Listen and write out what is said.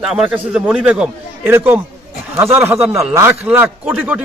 আমার কাছে যে মণি বেগম, এরকম হাজার হাজার না, লাখ লাখ কোটি কোটি।